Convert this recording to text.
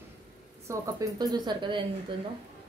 So ఒక pimple చూసారు కదా ఎంత ఉందో.